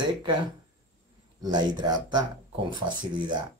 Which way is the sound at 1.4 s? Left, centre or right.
Centre.